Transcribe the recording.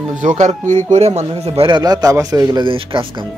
Joker করে মানুষের কাছে ভাইরাল হয়, তা বাসে ওইগুলো জিনিস কাজ কাম।